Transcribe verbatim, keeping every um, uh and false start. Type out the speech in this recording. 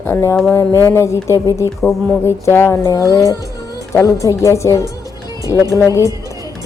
અને હવે મેં ને જીતે પીધી ખૂબ મોંઘી ચા અને હવે ચાલુ થઈ ગયા છે લગ્ન ગીત.